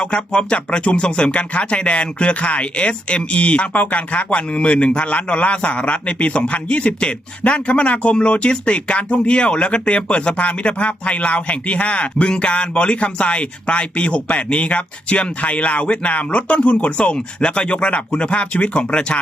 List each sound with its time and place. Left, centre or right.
0.0 s speech: left
17.2 s speech: left